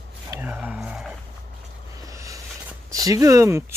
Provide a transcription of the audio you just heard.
야, 지금.